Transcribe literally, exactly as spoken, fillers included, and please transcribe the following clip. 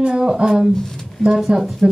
You know, um, that's up to the